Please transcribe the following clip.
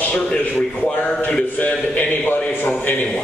Is required to defend anybody from anyone.